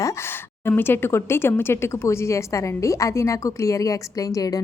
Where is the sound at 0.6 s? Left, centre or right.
Left.